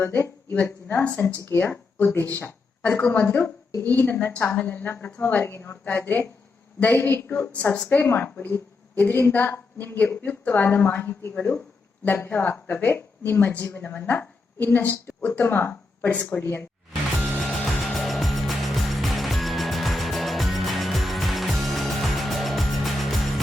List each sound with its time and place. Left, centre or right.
0.0 s a woman's voice: left
0.5 s speech: left
1.5 s a woman's voice: left
2.8 s speech: left
3.1 s a woman's voice: left
7.6 s speech: centre
7.9 s a woman's voice: left
16.4 s a woman's voice: left
17.4 s music: centre